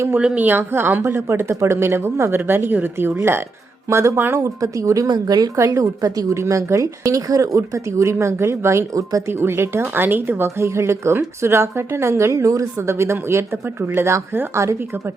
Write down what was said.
முழுமையாக அம்பலப்படுத்தப்படும் எனவும் அவர் வலியுறுத்தியுள்ளார். மதுபான உற்பத்தி உரிமங்கள், கள் உற்பத்தி உரிமங்கள், வினிகர் உற்பத்தி உரிமங்கள், வைன் உற்பத்தி உள்ளிட்ட அனைத்து வகைகளுக்கும் சுறா கட்டணங்கள் 100% உயர்த்தப்பட்டுள்ளதாக அறிவிக்கப்பட்டுள்ளது.